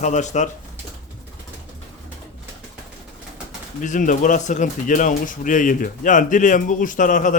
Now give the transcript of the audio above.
Arkadaşlar. Bizim de burası sıkıntı. Gelen kuş buraya geliyor. Yani dileyen bu kuşlar arkadaşlar.